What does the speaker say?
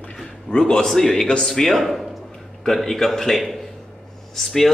如果是有一个 sphere 跟一个 plate，sphere。